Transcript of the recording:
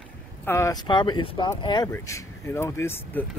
It's about average. You know, the